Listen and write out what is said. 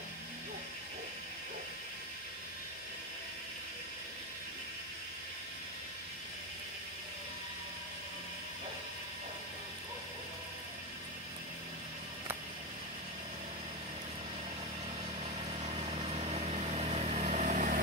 (no speech)